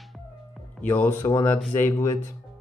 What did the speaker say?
You also wanna disable it.